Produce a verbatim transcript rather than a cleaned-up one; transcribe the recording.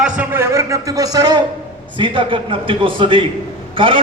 రాష్ట్రంలో ఎవరు జ్ఞప్తికి వస్తారు? సీతక్క జ్ఞప్తికి వస్తుంది. కరోనా.